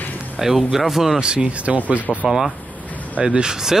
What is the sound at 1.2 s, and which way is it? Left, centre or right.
Speech, right.